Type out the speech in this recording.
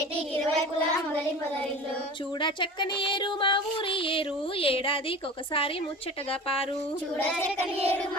ఇరువైపులా మొగలి పొదరిల్లు. చూడ చక్కని ఏరు మా ఊరి ఏరు, ఏడాదికొకసారి ముచ్చటగా పారు. చూడ చక్కని ఏరు.